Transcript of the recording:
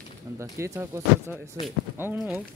अन्त के छ कसो छ यसो आउनु हो।